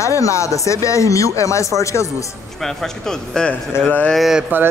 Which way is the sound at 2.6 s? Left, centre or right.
Centre.